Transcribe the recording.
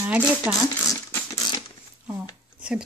Vinagre, tá? Ó, sempre.